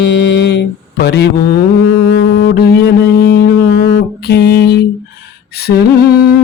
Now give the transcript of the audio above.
பரிவோடு என்னை நோக்கி செல்.